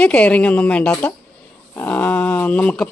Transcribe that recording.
Caring ഒന്നും വേണ്ടാത്ത നമുക്ക്.